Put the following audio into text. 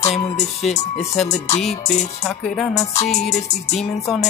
Family, this shit is hella deep, bitch. How could I not see this? These demons on that.